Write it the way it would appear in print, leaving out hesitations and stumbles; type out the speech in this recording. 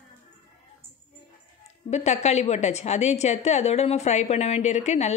இப்போ தக்காளி போட்டாச்சு. அதையும் சேர்த்து அதோடு நம்ம ஃப்ரை பண்ண வேண்டியிருக்கு. நல்லா.